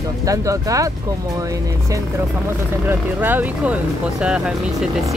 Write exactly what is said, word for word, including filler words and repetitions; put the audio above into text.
Tanto acá como en el centro, famoso centro antirrábico, en Posadas al mil setecientos.